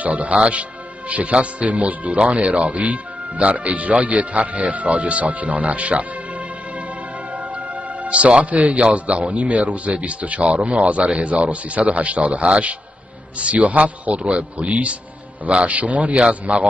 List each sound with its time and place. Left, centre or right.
0.0 s a man's voice: right
7.3 s music: right
8.4 s a man's voice: right